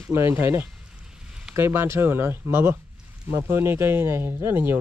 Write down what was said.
Mà anh thấy này, cây ban sơ của nó mập không? Mập hơn cái cây này rất là nhiều.